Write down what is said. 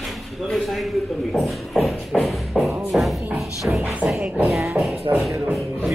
Ito na yung sahig dito, Mi. Oo nga, finish na yung sahig niya. Tapos lalagyan ng